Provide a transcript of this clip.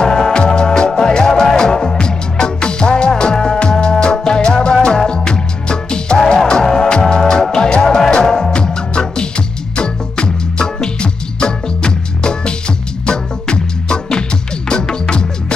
Fire, fire, fire, fire, fire, fire, fire.